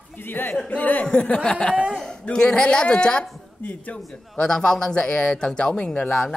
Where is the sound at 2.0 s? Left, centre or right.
Centre.